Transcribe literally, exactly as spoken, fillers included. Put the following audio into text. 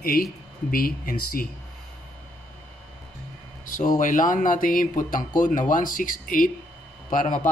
A, B, and C. So, kailangan natin input ang code na one six eight para mapasok.